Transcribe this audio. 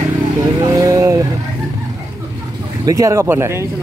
Lagi arep apa nek?